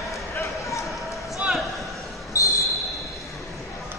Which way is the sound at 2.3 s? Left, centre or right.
Left.